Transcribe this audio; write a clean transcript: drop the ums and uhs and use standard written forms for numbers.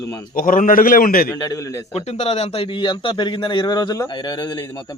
ఒక 2 అడుగులే ఉండేది. 2 అడుగులు ఉండేది సార్. కొట్టిన తర్వాత ఎంత ఇది ఎంత పెరిగిందని 20 రోజుల్లో? 20 రోజులు ఇది మొత్తం.